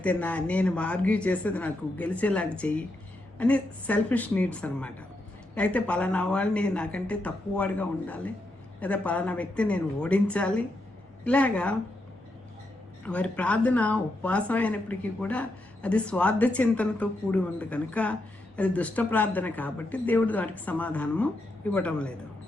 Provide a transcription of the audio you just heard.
నేను ఆర్గ్యూ చేసేది నాకు గెలిచేలాగా చెయ్యి అని సెల్ఫిష్ నీడ్స్ అనమాట. లేకపోతే పలానా వాళ్ళని నాకంటే తక్కువ వాడిగా ఉండాలి, లేదా పలానా వ్యక్తిని నేను ఓడించాలి, ఇలాగా వారి ప్రార్థన ఉపవాసం అయినప్పటికీ కూడా అది స్వార్థ చింతనతో కూడి ఉంది కనుక అది దుష్ట ప్రార్థన కాబట్టి దేవుడు వాటికి సమాధానము ఇవ్వటం లేదు.